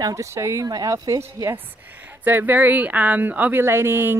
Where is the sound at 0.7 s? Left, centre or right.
Right.